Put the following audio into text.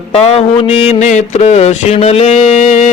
पाहुनी नेत्र शिणले.